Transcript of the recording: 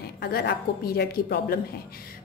अगर आपको पीरियड की प्रॉब्लम है।